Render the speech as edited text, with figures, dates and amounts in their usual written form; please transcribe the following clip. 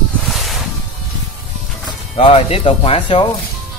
Rồi tiếp tục mã số.